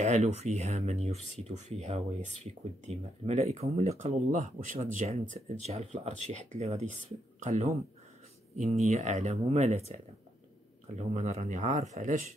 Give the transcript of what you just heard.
أتجعل فيها من يفسد فيها ويسفك الدماء. الملائكة هم اللي قالوا الله واش غتجعل في الأرض شي حد اللي غادي يسفك؟ قال لهم إني أعلم ما لا تعلمون. قال لهم أنا راني عارف علاش.